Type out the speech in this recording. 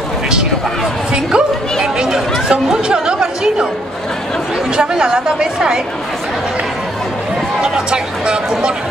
¿Cinco? Son muchos, ¿no, para el chino? Escúchame, la lata pesa, ¿eh? ¿Cómo estáis? De los pulmones.